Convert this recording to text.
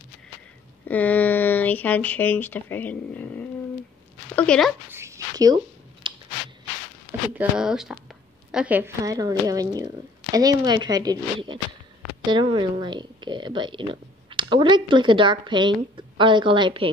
You can't change the freaking. Okay, that's cute. Okay, go stop. Okay, finally have a new. I think I'm gonna try to do this again. I don't really like it, but you know, I would like a dark pink or like a light pink.